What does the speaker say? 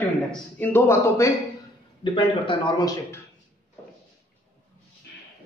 Index, इन दो बातों पे डिपेंड करता है नॉर्मल शिफ्ट।